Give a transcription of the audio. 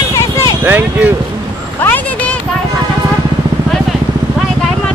Thank you. Bye दीदी. Bye bye.